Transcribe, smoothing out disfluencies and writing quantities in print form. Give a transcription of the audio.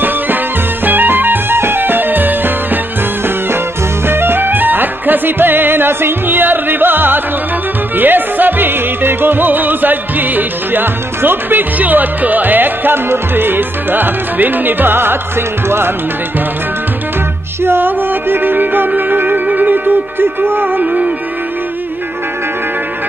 A Casipena signu arrivatu, e sapiti comu s'agiscia, su picciottu e camurrista, vinni pazzu in quantità. Scialativi 'n famiglia tutti quanti,